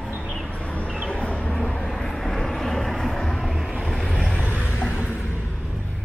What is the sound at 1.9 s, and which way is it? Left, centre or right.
Vehicle, centre.